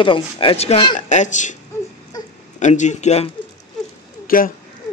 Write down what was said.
बताओ एच का एच। हाँ जी, क्या क्या?